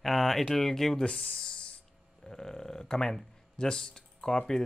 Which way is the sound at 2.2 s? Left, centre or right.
Centre.